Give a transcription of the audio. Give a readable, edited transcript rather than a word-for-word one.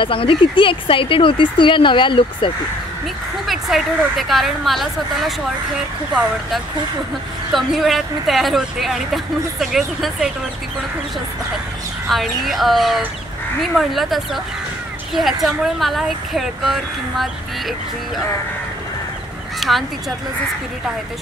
सांग, म्हणजे किती एक्सायटेड होतीस तू या नव्या लुकसाठी? मी खूप एक्सायटेड होते, कारण मला स्वतःला शॉर्ट हेअर खूप आवडतात. खूप कमी वेळात मी तयार होते आणि त्यामुळे सगळेजण सेटवरती पण खुश असतात. आणि मी म्हणलं तसं की ह्याच्यामुळे मला एक खेळकर किंवा ती एक जी छान तिच्यातलं जे स्पिरिट आहे ते.